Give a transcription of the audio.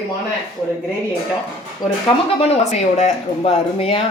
ஒரு gravy item, ஒரு கமகமன வாசனையோட ரொம்ப அருமையாக.